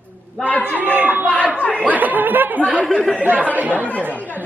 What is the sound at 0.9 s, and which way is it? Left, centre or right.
Speech, right.